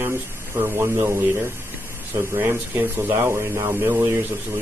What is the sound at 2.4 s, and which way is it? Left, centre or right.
Speech, right.